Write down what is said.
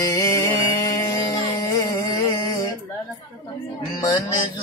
मंजूर।